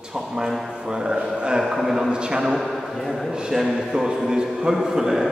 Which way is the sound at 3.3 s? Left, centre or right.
Centre.